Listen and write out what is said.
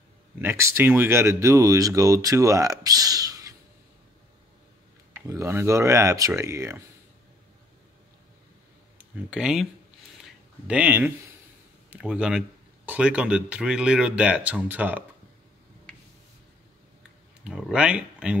Next thing we got to do is go to apps. We're going to go to apps right here. Okay. Then we're going to click on the three little dots on top. All right, and